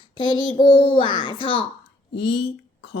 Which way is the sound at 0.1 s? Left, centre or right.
Centre.